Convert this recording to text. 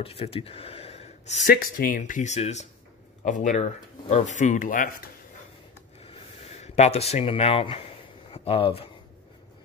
15, 16 pieces of litter or food left. About the same amount of